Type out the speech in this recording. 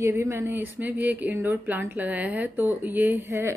ये भी मैंने इसमें भी एक इंडोर प्लांट लगाया है। तो ये है।